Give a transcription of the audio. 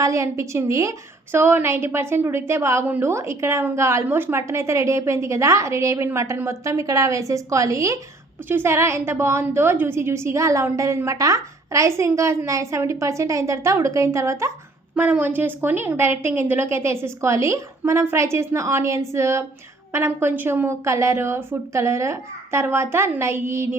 అనిపించింది. సో 90% ఉడికితే బాగుండు. ఇక్కడ ఇంకా ఆల్మోస్ట్ మటన్ అయితే రెడీ అయిపోయింది కదా. రెడీ అయిపోయిన మటన్ మొత్తం ఇక్కడ వేసేసుకోవాలి. చూసారా ఎంత బాగుందో, జ్యూసీ జ్యూసీగా అలా ఉండాలన్నమాట. రైస్ ఇంకా 70% అయిన తర్వాత, ఉడకైన తర్వాత మనం వంచేసుకొని డైరెక్ట్ ఇంక ఇందులోకి అయితే వేసేసుకోవాలి. మనం ఫ్రై చేసిన ఆనియన్స్, మనం కొంచెము colour, food colour, తర్వాత నెయ్యి.